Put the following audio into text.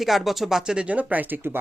থেকে 8 বছর বাচ্চাদের জন্য প্রাইসটা একটু।